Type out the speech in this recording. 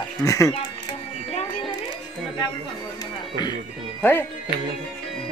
खै।